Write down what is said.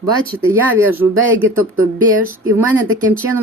Бачите, я в'яжу бейги, тобто беж, і в мене таким чином.